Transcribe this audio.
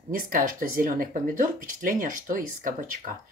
Не скажешь, что зеленых помидор, впечатление, что из кабачка.